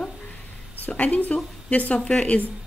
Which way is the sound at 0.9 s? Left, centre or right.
Left.